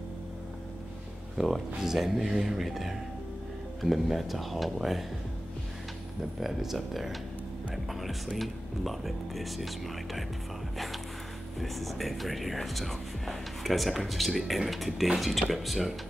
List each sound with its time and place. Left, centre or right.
1.4 s speech: centre
6.4 s speech: centre
7.7 s music: centre
8.4 s speech: centre
11.6 s speech: centre